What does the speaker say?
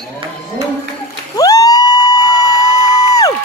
Woo!